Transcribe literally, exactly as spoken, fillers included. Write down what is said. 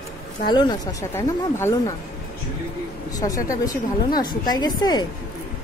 ভালো না শশা, তাই না মা? ভালো না শশাটা, বেশি ভালো না, শুকাই গেছে।